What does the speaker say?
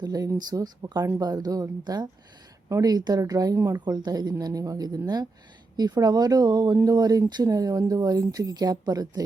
Lines ಸ್ವಲ್ಪ ಕಾಣಬಾರ್ದು ಅಂತ. ನೋಡಿ, ಈ ಥರ ಡ್ರಾಯಿಂಗ್ ಮಾಡ್ಕೊಳ್ತಾ ಇದ್ದೀನಿ ನಾನು ಇವಾಗ ಇದನ್ನು. ಈ ಫ್ಲವರು 1.5 ಇಂಚು, 1.5 ಇಂಚಿಗೆ ಗ್ಯಾಪ್ ಬರುತ್ತೆ.